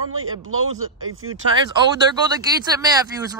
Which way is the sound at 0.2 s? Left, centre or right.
Right.